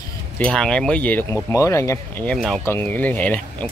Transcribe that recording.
Thì hàng em mới về được một mớ này anh em. Anh em nào cần liên hệ này. Em.